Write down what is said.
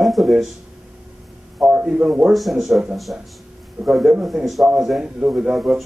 Fundamentalists are even worse in a certain sense, because they don't think Islam has anything to do with that.